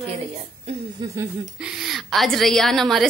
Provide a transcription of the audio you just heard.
रैयान आज रैयान हमारे।